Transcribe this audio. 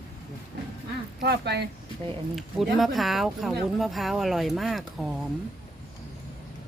มาพ่อไป ไปอันนี้ วุ้นมะพร้าวค่ะ วุ้นมะพร้าวอร่อยมากหอม